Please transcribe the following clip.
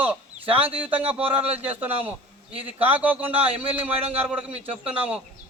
శాంతియుతంగా పోరాటాలు చేస్తున్నాము. ఇది కాకోకుండా ఎమ్మెల్యే మేడం గారు కూడా మేము చెప్తున్నాము.